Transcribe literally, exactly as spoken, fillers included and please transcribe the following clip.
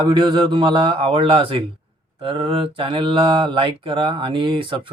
हा व्हिडिओ जर तुम्हाला आवडला असेल तर चॅनेलला लाईक करा आणि सबस्क्राईब.